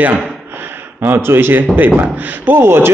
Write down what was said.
样，然后做一些背板。不过我觉。